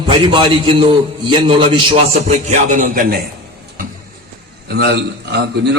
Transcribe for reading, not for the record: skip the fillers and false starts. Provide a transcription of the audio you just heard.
പരിപാലിക്കുന്നു എന്നുള്ള വിശ്വാസ പ്രഖ്യാപനം തന്നെ. എന്നാൽ ആ കുഞ്ഞിനോട്.